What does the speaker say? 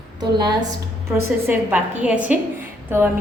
তো লাস্ট প্রসেসের বাকি আছে, তো আমি।